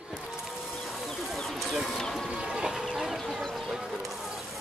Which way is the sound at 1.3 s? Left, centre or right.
Centre.